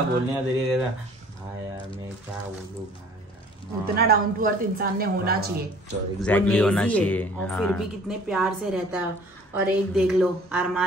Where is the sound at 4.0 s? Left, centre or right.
Right.